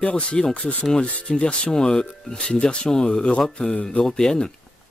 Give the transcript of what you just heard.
Aussi, donc c'est une version européenne.